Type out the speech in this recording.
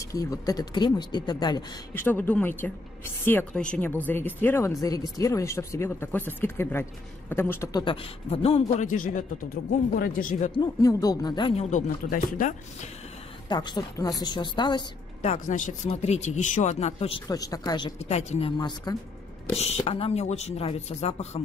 И вот этот крем и так далее. И что вы думаете? Все, кто еще не был зарегистрирован, зарегистрировались, чтобы себе вот такой со скидкой брать. Потому что кто-то в одном городе живет, кто-то в другом городе живет. Ну, неудобно, да, неудобно туда-сюда. Так, что тут у нас еще осталось? Так, значит, смотрите, еще одна точь-в-точь такая же питательная маска. Она мне очень нравится запахом.